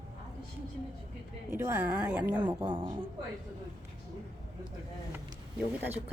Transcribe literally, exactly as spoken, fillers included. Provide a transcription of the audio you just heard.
아주 심심해 죽겠대. 이리 와, 얌얌 먹어. 여기다 줄까?